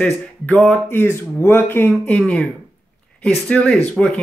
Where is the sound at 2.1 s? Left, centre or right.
Left.